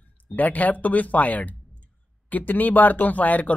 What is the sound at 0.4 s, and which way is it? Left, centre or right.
Speech, left.